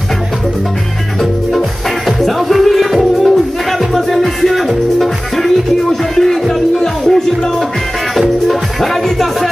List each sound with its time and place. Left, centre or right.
2.0 s music: centre